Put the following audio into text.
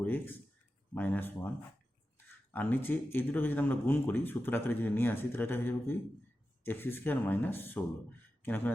X minus 1। আর নিচে এই দুটোকে যদি আমরা গুণ করি, সূত্র আকারে যদি নিয়ে আসি, তাহলে এটা হয়ে যাবে কি? X square minus 16। কেন?